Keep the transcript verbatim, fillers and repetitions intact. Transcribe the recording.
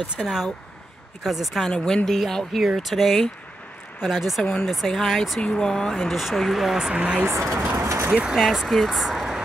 Tent out because it's kind of windy out here today. But I just wanted to say hi to you all and just show you all some nice gift baskets.